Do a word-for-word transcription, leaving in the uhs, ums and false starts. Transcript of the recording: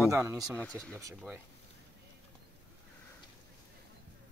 Odavno nisam mutio ljepše boje.